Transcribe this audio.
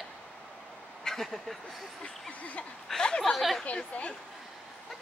That is always okay to say.